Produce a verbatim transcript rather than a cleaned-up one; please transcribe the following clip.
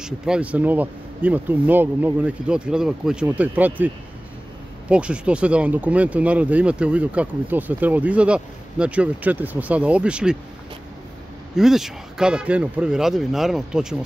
Pravi se nova, ima tu mnogo, mnogo nekih dodatnih radova koje ćemo tek pratiti. Pokušat ću to sve da vam dokumentujem, naravno da imate u vidu kako bi to sve trebalo da izgleda. Znači, ove četiri smo sada obišli i vidjet ćemo kada krenu prvi radovi, naravno to ćemo.